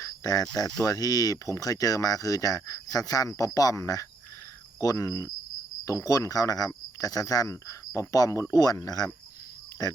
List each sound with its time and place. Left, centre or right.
0.0 s cricket: left
0.5 s speech: left